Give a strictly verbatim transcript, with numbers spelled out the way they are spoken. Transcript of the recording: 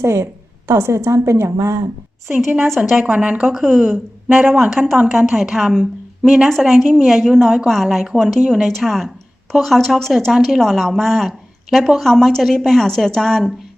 ศษ ต่อเสี่ยวจ้านเป็นอย่างมาก สิ่งที่น่าสนใจกว่านั้นก็คือ ในระหว่างขั้นตอนการถ่ายทำมีนักแสดงที่มีอายุน้อยกว่าหลายคนที่อยู่ในฉาก พวกเขาชอบเสี่ยวจ้านที่หล่อเหลามาก และพวกเขามักจะรีบไปหาเสี่ยวจ้าน